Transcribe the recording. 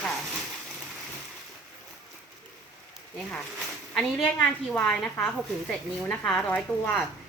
ค่ะ นี่ค่ะ อันนี้เรียกงาน TY นะคะ6-7 นิ้วนะคะ100ตัว